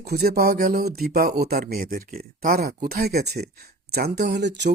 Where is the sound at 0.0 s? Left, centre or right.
Right.